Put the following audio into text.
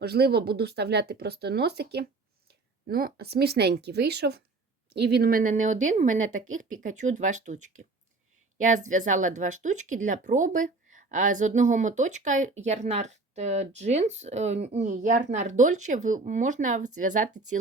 Можливо, буду вставляти просто носики. Ну, смішненький вийшов. І він у мене не один, у мене таких Пікачу два штучки. Я зв'язала два штучки для проби. З одного моточка YarnArt Jeans, ні, YarnArt Dolce можна зв'язати цілий.